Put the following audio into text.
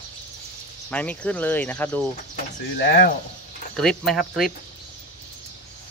ไม้ไม่ขึ้นเลยนะครับ ดู ต้องซื้อแล้ว กริปไหมครับกริป